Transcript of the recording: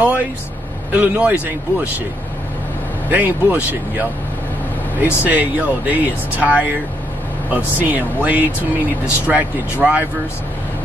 Illinois ain't bullshit. They ain't bullshitting, yo. They say, yo, they is tired of seeing way too many distracted drivers.